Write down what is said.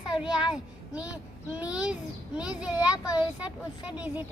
शौर्य आहे. मी जिल्हा परिषद उच्च.